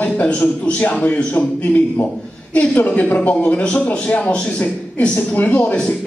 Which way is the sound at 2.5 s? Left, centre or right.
Left.